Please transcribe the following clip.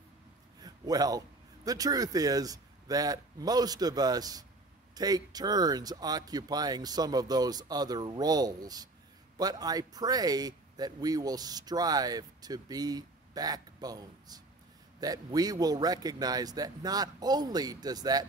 Well, the truth is that most of us take turns occupying some of those other roles, but I pray that we will strive to be backbones, that we will recognize that not only does that